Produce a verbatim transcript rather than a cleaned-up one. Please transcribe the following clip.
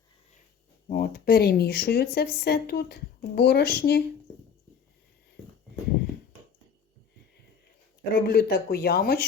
От, перемішую це все тут в борошні. Роблю таку ямочку.